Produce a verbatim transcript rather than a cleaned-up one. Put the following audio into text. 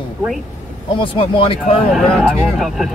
Great. Almost went Monte Carlo round two.